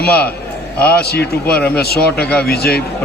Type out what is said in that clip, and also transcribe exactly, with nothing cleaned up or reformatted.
એમાં આ સીટ ઉપર અમે સો ટકા વિજય.